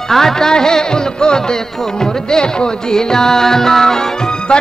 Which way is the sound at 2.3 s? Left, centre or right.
Left.